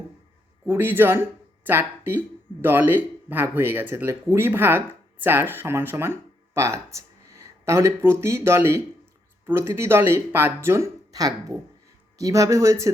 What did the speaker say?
20 জন চারটি দলে ভাগ হয়ে গেছে, তাহলে 20 ভাগ 4 সমান সমান 5। তাহলে প্রতিটি দলে 5 জন থাকবো। কিভাবে হয়েছে?